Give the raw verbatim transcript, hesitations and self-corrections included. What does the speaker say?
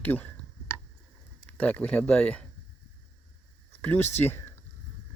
Так виглядає в плюсці.